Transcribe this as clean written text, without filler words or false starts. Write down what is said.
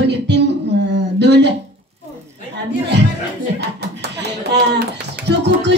Көйлектің дөлі. Сол көкке.